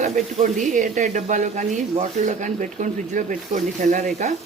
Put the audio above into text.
పెట్టుకోండి, ఏ టైప్ డబ్బాలో కానీ బాటిల్లో కానీ పెట్టుకోండి, ఫ్రిడ్జ్లో పెట్టుకోండి చల్లారాక.